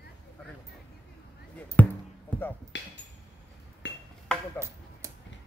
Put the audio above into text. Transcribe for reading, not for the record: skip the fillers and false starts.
Arriba. Bien. Contado. Bien contado.